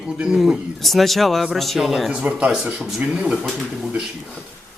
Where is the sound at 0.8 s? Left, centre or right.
Centre.